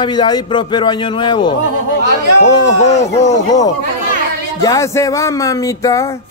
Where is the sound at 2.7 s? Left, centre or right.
Left.